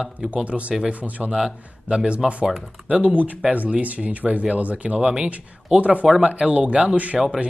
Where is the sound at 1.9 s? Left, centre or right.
Right.